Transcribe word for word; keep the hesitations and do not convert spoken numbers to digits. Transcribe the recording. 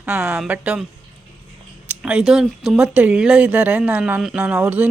But ಇದು ತುಂಬ ತೆಳ್ಳಗಿದ್ದಾರೆ. ನಾನು ನಾನು ನಾನು ಅವ್ರದ್ದು.